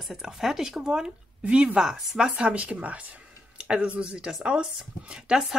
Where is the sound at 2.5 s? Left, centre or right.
Right.